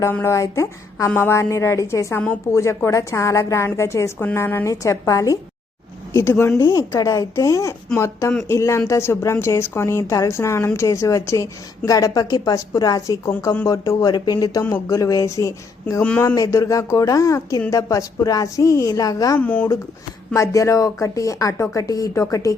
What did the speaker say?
అయితే అమ్మవారిని రెడీ చేసాము. పూజ కూడా చాలా గ్రాండ్గా చేసుకున్నానని చెప్పాలి. ఇదిగోండి, ఇక్కడ అయితే మొత్తం ఇల్లంతా శుభ్రం చేసుకొని తలస్నానం చేసి వచ్చి గడపకి పసుపు రాసి కుంకుమ బొట్టు వరిపిండితో ముగ్గులు వేసి గుమ్మం ఎదురుగా కూడా కింద పసుపు రాసి ఇలాగా మూడు మధ్యలో ఒకటి అటొకటి ఇటొకటి.